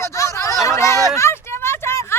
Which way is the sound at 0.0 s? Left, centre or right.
Left.